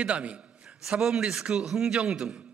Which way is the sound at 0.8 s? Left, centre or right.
Centre.